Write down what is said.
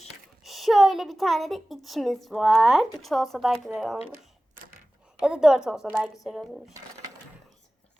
Şöyle bir tane de ikimiz var. 3 olsa daha güzel olmuş. Ya da 4 olsa daha güzel olurmuş.